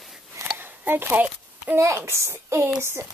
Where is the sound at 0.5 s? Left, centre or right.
Right.